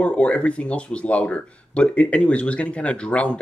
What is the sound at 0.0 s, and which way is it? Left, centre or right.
Speech, left.